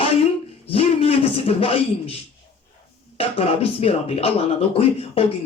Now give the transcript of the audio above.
Ayın 27'sidir. Vahiy inmiş. Ekra bismi rabbik. Allah'ın adı okuyu o gün.